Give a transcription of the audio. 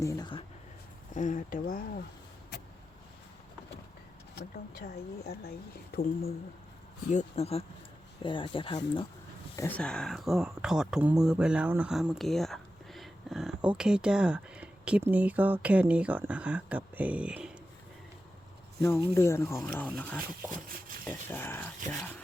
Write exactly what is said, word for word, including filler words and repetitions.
นี่นะคะ แต่ว่า มันต้องใช้อะไรถุงมือ เยอะนะคะ เวลาจะทำเนาะแต่สาก็ถอดถุงมือไปแล้วนะคะ เมื่อกี้ โอเคจ้า คลิปนี้ก็แค่นี้ก่อนนะคะ กับเอ น้องเดือนของเรานะคะ ทุกคน แต่สาจะ